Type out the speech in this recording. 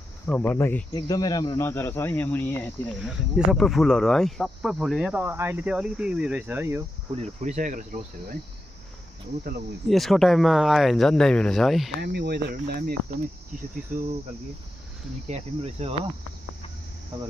भन्न कि। एकदमै राम्रो नजारा छ है यहाँ मुनि, यहाँतिर हेर्नुहोस्। यो सबै फुलहरू है। सबै फुल। यहाँ त अहिले चाहिँ अलिकति उयो रहेछ है, यो फुलहरू फुलिसकेको रहेछ, रोजहरू है। उ तल उयो। यसको टाइममा आयो भने झन् दामी हुनेछ है। दामी, वेदरहरू पनि दामी, एकदमै चिसो चिसो खालको। अनि क्याफे पनि रहेछ हो। तपाईँहरू।